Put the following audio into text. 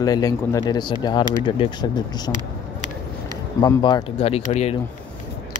لنک ہوندا، جیڑھے ساݙے ہر ویڈیو ݙیکھ سڳدے تساں۔ بمبارٹ گاݙی کھڑی ہے۔